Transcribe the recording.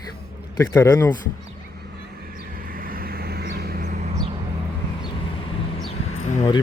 Tych terenów.